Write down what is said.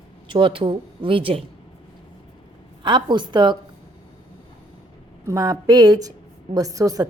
ચોથું વિજય. આ પુસ્તકમાં પેજ 200.